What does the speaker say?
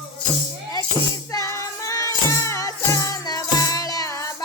ખિસ્સામાં આસન વાળા.